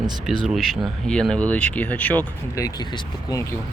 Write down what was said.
Принципі, зручно. Є невеличкий гачок для якихось пакунків.